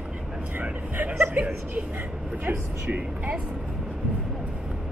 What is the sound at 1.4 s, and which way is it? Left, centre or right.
Speech, right.